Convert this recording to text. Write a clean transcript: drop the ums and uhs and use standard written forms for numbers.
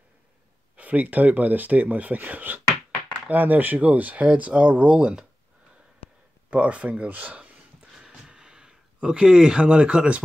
Freaked out by the state of my fingers. And there she goes. Heads are rolling. Butterfingers. Okay, I'm going to cut this.